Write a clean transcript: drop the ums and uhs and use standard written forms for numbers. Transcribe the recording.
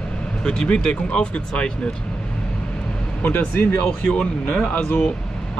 Wird die Bedeckung aufgezeichnet. Und das sehen wir auch hier unten, ne? Also